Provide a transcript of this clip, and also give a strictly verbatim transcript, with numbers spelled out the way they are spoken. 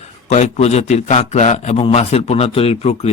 কয়েক প্রজাতির কাঁকড়া এবং মাছের পোনা তৈরির প্রক্রিয়া।